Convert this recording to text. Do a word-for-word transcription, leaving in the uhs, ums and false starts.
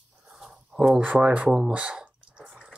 All five almost.